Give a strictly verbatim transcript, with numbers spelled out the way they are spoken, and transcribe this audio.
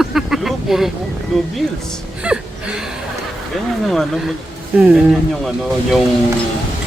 Blue, puro bu- blue bills. Ganyan yung ano, mag- Mm. ganyan yung ano, yung.